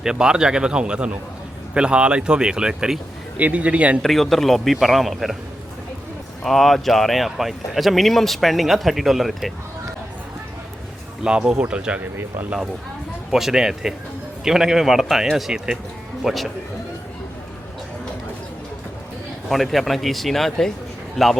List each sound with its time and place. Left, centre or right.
0.0 s speech: centre
3.3 s a man's voice: right
4.0 s speech: centre
6.4 s speech: centre
11.2 s speech: centre
13.3 s speech: centre
19.5 s speech: centre